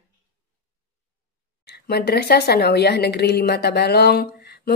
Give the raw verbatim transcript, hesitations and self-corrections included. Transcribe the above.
Madrasah Tsanawiyah Negeri lima Tabalong.